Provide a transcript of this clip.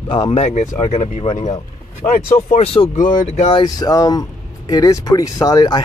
magnets are gonna be running out. All right, so far so good, guys. It is pretty solid. I